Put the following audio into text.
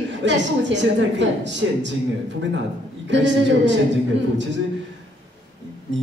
在付钱。现在可以现金哎，foodpanda 一开始就有现金可以付。其实你。